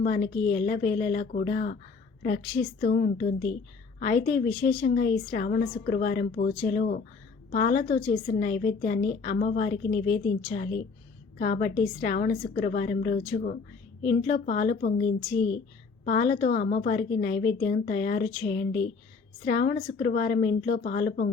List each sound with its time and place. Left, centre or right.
0.0 s a woman's voice: left
16.0 s a woman's voice: left